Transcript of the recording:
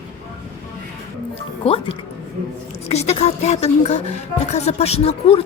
Котик? Скажи, така тепленька, така запашна куртка.